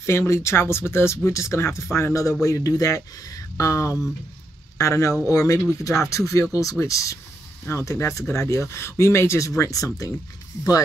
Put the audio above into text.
Family travels with us. We're just going to have to find another way to do that. I don't know. Or maybe we could drive two vehicles, which I don't think that's a good idea. We may just rent something. But